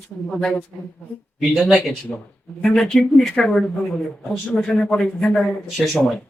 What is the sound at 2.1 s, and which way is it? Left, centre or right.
Speech, left.